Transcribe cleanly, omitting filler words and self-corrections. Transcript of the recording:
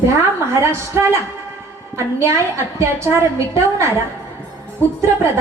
ह्या महाराष्ट्राला अन्याय अत्याचार मिटवणारा पुत्र प्रदान.